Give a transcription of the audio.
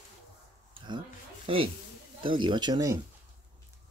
Huh? Hey, doggy, what's your name?